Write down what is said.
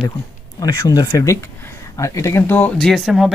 দেখুন অনেক সুন্দর ফেব্রিক। আর এটা কিন্তু জিএসএম হবে।